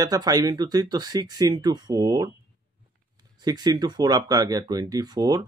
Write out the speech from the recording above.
था 5 इंटू 3, तो 6 into 4, 6 into 4 आपका आ गया 24।